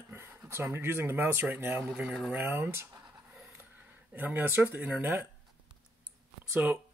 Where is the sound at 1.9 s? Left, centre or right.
Centre.